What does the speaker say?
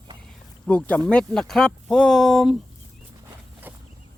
ปลูกจากเม็ดนะครับผม